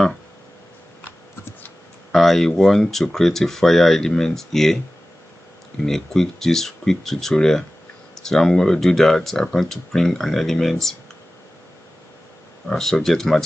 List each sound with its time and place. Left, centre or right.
2.1 s speech: centre
5.9 s speech: centre
12.6 s speech: centre